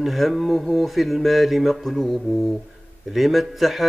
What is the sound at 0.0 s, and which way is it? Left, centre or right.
Speech, centre.